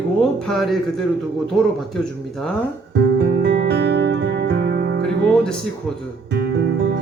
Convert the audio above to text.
그리고 파레 그대로 두고 도로 바뀌어줍니다. 그리고 이제 C 코드.